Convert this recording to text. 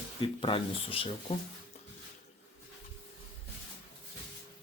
Під пральну сушилку.